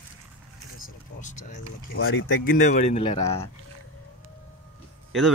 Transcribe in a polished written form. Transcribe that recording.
వాడికి తగ్గిందే పడింది లేరా. ఏదో.